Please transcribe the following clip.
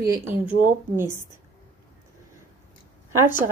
این رب نیست. هر چقدر.